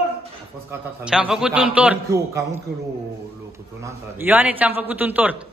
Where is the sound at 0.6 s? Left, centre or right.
Centre.